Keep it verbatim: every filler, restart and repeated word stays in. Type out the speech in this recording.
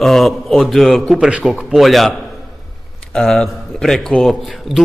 Od Kupreškog polja preko